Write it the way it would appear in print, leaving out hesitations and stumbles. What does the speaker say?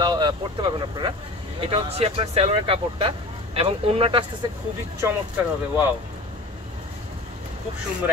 পরতে পারবেন আপনারা। এটা হচ্ছে আপনার সালোয়ারের কাপড়টা এবং ওড়নাটা আসতেছে খুবই চমৎকার হবে। ওয়াও, খুব সুন্দর।